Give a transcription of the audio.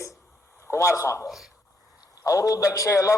ಕುಮಾರಸ್ವಾಮಿ ಅವರು ದಕ್ಷ ಎಲ್ಲ.